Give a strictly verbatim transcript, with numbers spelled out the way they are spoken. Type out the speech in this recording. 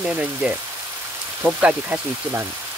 이제 돕까지 갈 수 있지만.